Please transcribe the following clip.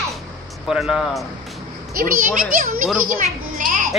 போறேன்னா இப்படி என்னத்தையும் ஒண்ணு கிழிக்க மாட்டேன்ல.